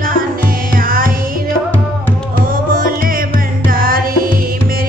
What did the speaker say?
लाने आई रो। ओ भोले भंडारी मेरी।